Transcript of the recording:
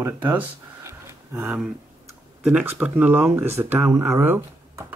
What it does. The next button along is the down arrow.